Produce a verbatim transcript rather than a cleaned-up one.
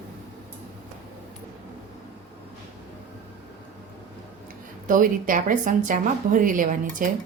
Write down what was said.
તો આવી રીતે આપણે સંચામાં ભરી લેવાની છે.